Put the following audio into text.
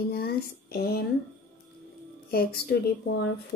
Minus m x to the power.